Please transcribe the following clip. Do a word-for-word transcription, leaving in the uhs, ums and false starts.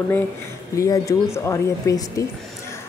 ने लिया जूस और ये पेस्ट्री।